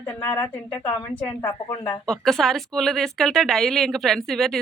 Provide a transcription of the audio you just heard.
తిన్నారా? తింటే కామెంట్ చేయండి తప్పకుండా. ఒక్కసారి స్కూల్లో తీసుకెళ్తే డైలీ ఇంకా ఫ్రెండ్స్ ఇవే.